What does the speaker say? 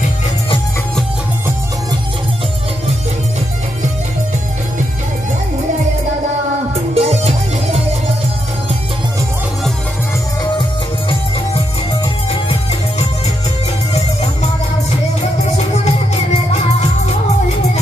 જય હિરાયા દાદા, જય હિરાયા દાદા. તમારા સેવક સુમરે વેલા.